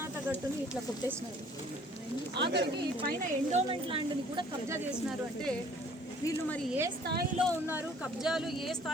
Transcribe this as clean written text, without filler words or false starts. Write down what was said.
గట్టుని ఇట్లా కొట్టేసినారు. ఆఖరికి పైన ఎండోమెంట్ ల్యాండ్ని కూడా కబ్జా చేసినారు. అంటే వీళ్ళు మరి ఏ స్థాయిలో ఉన్నారు, కబ్జాలు ఏ స్థాయి.